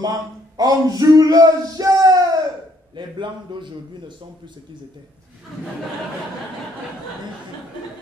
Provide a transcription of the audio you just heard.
On joue le jeu. Les Blancs d'aujourd'hui ne sont plus ce qu'ils étaient.